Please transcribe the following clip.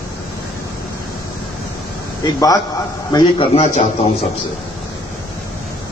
एक बात मैं ये करना चाहता हूं सबसे।